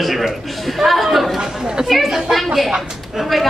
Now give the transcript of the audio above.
She wrote. Here's a fun game. Oh my